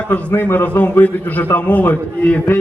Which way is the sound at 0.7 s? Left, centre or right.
Left.